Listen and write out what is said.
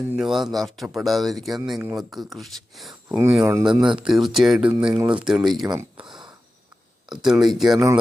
രൂപ നഷ്ടപ്പെടാതിരിക്കാൻ നിങ്ങൾക്ക് കൃഷി ഭൂമി ഉണ്ടെന്ന് തീർച്ചയായിട്ടും നിങ്ങൾ തെളിയിക്കണം. തെളിയിക്കാനുള്ള.